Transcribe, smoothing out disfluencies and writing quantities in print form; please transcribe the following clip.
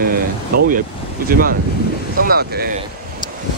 너무 예쁘지만 성나한테.